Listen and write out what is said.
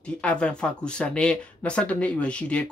ဒီ Evan Ferguson နဲ့21နှစ်အရွယ်ရှိတဲ့